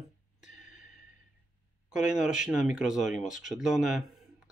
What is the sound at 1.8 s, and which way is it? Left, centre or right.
Speech, centre.